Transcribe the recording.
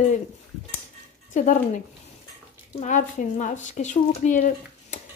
تيضرني، ما عارفين، ما عرفتش كيشوك ليا.